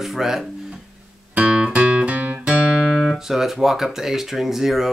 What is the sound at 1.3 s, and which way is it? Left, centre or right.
Music, right.